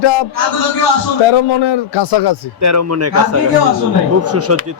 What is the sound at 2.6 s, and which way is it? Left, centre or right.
Speech, right.